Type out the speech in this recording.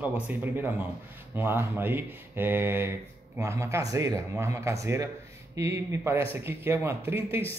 Para você em primeira mão, uma arma aí, uma arma caseira, e me parece aqui que é uma 36.